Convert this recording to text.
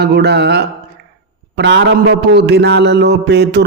కూడా ప్రారంభపు దినాలలో పేతురు.